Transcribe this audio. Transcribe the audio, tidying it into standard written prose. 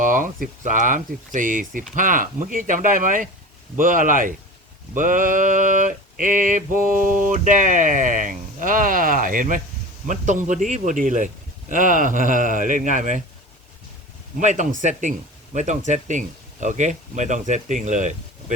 2 13 14 15 เมื่อกี้จำได้ไหม เบอร์อะไร เบอร์เอโพแดง เห็นไหม มันตรงพอดีพอดีเลย เล่นง่ายไหม ไม่ต้อง setting ไม่ต้อง setting โอเค ไม่ต้อง setting เลย